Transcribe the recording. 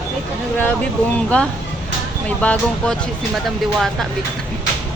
Grabe, bongga. May bagong kotse si Madam Diwata. Big time.